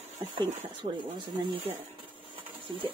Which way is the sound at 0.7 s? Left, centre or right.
Right.